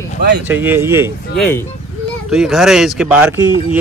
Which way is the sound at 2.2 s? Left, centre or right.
Centre.